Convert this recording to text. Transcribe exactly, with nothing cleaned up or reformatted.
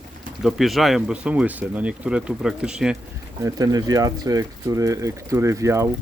Dopierzają, bo są łyse. No niektóre tu praktycznie e, ten wiatr, e, który, e, który wiał,